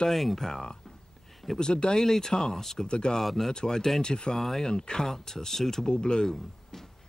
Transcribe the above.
Staying power. It was a daily task of the gardener to identify and cut a suitable bloom.